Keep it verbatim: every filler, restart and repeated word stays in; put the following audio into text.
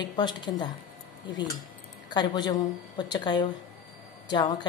Breakfast కింద ఇవి కర్బూజము, పుచ్చకాయ, జామకాయ.